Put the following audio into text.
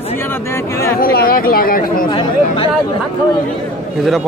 এই যেটা।